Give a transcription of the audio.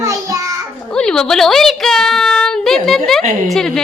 উলি বাবা, বলো welcome. দেন দেন দেন, ছেড়ে দেন।